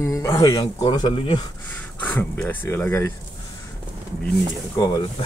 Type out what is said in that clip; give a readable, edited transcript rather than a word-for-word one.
Yang call selalunya biasalah guys, bini yang call.